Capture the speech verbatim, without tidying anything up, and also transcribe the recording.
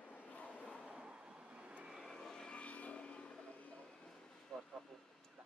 គាត់ថត។